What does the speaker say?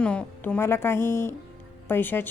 तुम्हाला काही पैशाची.